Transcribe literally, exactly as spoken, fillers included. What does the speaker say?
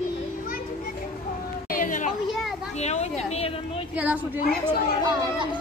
Oh yeah, that's Yeah, that's what it looks like.